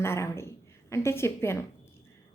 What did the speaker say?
అన్నారు ఆవిడ. అంటే చెప్పాను.